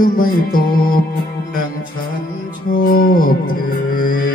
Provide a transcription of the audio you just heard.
ไม่ตอบดังฉันชอบเธอ